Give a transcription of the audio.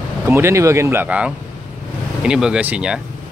Kemudian di bagian belakang, ini bagasinya.